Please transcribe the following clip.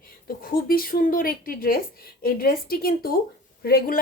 তো খুবই সুন্দর একটি ড্রেস। এই ড্রেসটি কিন্তু রেগুলার।